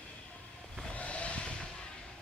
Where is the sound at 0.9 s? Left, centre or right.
Left.